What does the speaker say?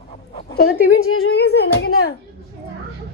তোদের টিফিন শেষ হয়ে গেছে নাকি না?